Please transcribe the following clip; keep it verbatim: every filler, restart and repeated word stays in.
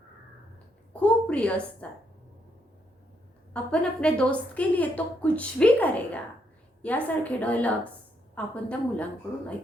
खूप प्रिय असतात. "अपन अपने दोस्त के लिए तो कुछ भी करेगा" यासारखे डायलॉग्स आपण त्या मुलांकडून ऐकतो.